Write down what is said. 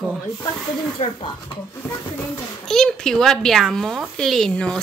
Il pacco dentro al pacco. Il pacco dentro al pacco. In più abbiamo le nostre.